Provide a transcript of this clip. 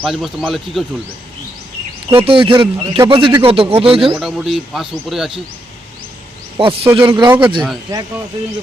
5 বস্তা মালে কী করে চলবে? কত এখানে ক্যাপাসিটি কত কত এখানে? মোটামুটি 500 উপরে আছে। 500 জন গ্রাহক আছে। হ্যাঁ।